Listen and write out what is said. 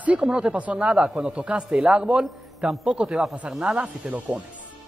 Así como no te pasó nada cuando tocaste el árbol, tampoco te va a pasar nada si te lo comes.